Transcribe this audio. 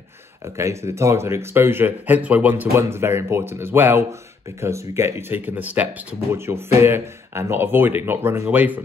Okay, so the targeted exposure, hence why one-to-ones are very important as well, because we get you taking the steps towards your fear and not avoiding, not running away from.